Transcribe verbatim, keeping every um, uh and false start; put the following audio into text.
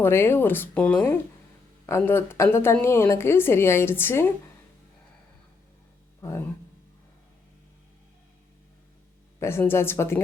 ஒரே ஒரு ஸ்பூனு அந்த அந்த தண்ணியும் எனக்கு சரியாயிருச்சு. பாருங்க, பிசைஞ்சாச்சு பார்த்தீங்க.